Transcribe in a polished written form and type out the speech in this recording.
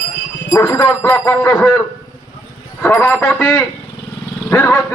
Murshidabad block কংগ্রেসের সভাপতি দীর্ঘ।